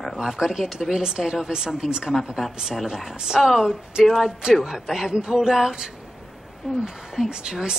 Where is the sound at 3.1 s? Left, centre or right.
Centre.